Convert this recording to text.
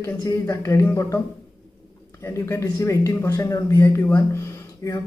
You can see the trading button, and you can receive 18% on VIP1. You have